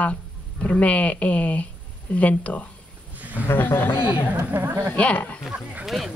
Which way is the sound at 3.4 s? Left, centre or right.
Left.